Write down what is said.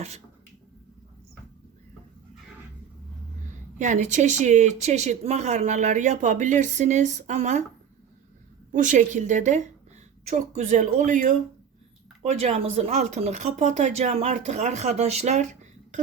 Yani çeşit çeşit makarnalar yapabilirsiniz ama bu şekilde de çok güzel oluyor. Ocağımızın altını kapatacağım artık arkadaşlar.